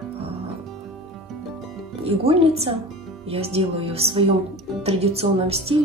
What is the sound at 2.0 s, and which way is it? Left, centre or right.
Speech, centre.